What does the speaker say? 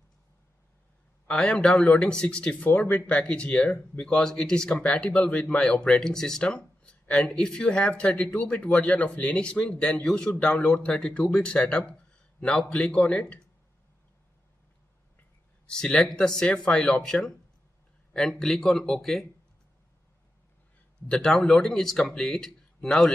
I am downloading 64-bit package here because it is compatible with my operating system. And if you have 32-bit version of Linux Mint, then you should download 32-bit setup. Now click on it. Select the save file option and click on OK. The downloading is complete. Now